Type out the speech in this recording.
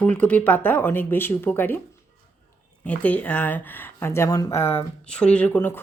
ফুলকপির পাতা অনেক বেশি উপকারী। এতে যেমন শরীরের কোনো